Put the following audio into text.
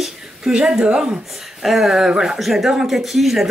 Que j'adore. Voilà, je l'adore en kaki, je l'adore.